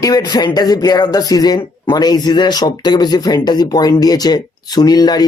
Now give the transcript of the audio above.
Ultimate fantasy player of the season, মানে এই সিজনের সব থেকে বেশি ফ্যান্টাসি পয়েন্ট দিয়েছে সুনীল নারিন।